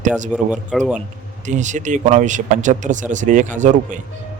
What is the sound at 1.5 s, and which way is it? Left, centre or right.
Speech, right.